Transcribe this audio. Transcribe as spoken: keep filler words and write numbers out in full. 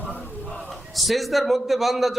সেজদার মধ্যে বান্দা।